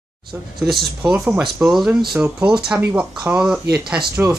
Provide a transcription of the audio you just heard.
So this is Paul from West Boldon. So Paul, tell me what car you test drove.